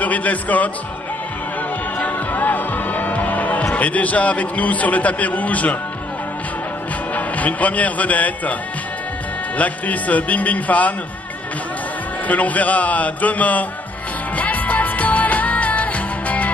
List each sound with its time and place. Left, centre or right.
0.0 s speech: left
2.0 s music: left
3.7 s a man's voice: left
7.2 s speech: left
9.6 s speech: left
12.3 s speech: left
14.3 s music: left